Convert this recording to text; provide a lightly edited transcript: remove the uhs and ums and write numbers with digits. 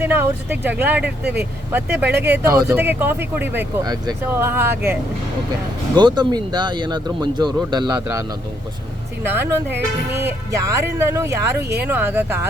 ದಿನ ಅವ್ರ ಜೊತೆಗೆ ಜಗಳ ಆಡಿರ್ತೀವಿ, ಮತ್ತೆ ಬೆಳಗ್ಗೆ ಎದ್ದು ಅವ್ರ ಜೊತೆಗೆ ಕಾಫಿ ಕುಡಿಬೇಕು. ಸೊ ಹಾಗೆ. ಓಕೆ, ಗೌತಮಿಂದ ಏನಾದರೂ ಮಂಜು ಅವರು ಡಲ್ ಆದ್ರ ಅನ್ನೋದು ಕ್ವಶನ್. ಸಿ, ನಾನೊಂದು ಹೇಳ್ತೀನಿ, ಯಾರಿಂದನೂ ಯಾರು ಏನು ಆಗಕ್.